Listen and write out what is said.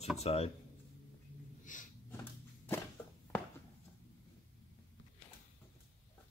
Side.